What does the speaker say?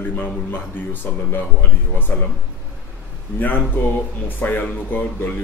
Limaamul Mahdiyu sallallahu alayhi wa sallam, ñaan ko mu fayal nu ko dolli.